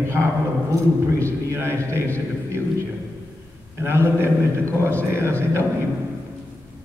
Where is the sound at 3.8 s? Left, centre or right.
Right.